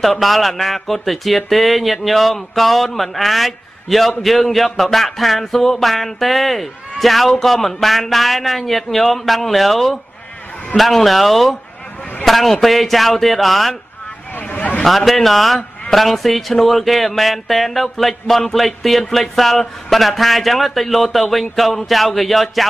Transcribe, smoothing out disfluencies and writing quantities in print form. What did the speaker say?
ទៅដល់អនាគតជាតិទេញាតិញោម។ កូនមិនអាចយកយើងយកទៅដាក់ឋានសួគ៌បានទេ ចៅក៏មិនបានដែរណាញាតិញោម។ ដឹងនៅ ដឹងនៅ ប្រឹងពេលចៅទៀតអត់? អត់ទេណោះ។ ប្រឹងស៊ីឈ្នួលគេមែនតែនទៅ ភ្លេចបន ភ្លេចទៀន ភ្លេចសិល។ ប៉ុន្តែថាអញ្ចឹងតិចលោទៅវិញ កូនចៅគេយកចៅ។